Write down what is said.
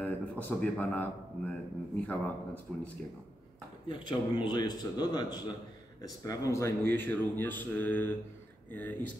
W osobie pana Michała Wspólnickiego. Ja chciałbym może jeszcze dodać, że sprawą zajmuje się również